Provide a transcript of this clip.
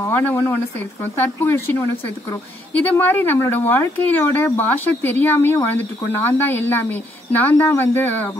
ஆணவம்னு ஒண்ணு சேர்த்துக்கிறோம், தற்புகழ்ச்சின்னு ஒண்ணு சேர்த்துக்கிறோம். இது மாதிரி நம்மளோட வாழ்க்கையோட பாஷை தெரியாமையே வாழ்ந்துட்டு இருக்கோம். நான் தான் எல்லாமே, நான் தான் வந்து